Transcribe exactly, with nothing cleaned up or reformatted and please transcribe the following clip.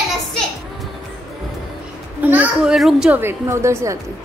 मेरे को रुक जाओ, वेट, मैं उधर से आती हूँ।